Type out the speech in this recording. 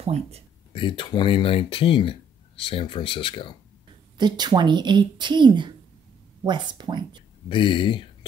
Point. The 2019 San Francisco. The 2018 West Point. The